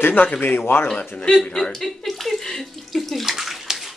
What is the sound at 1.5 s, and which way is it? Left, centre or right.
Speech, centre.